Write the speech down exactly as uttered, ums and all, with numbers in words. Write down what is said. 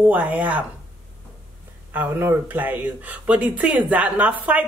Who I am, I will not reply you. But the thing is that now five.